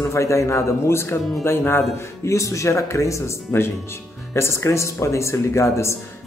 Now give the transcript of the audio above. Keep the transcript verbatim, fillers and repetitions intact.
Não vai dar em nada, música não dá em nada. E isso gera crenças na gente. Essas crenças podem ser ligadas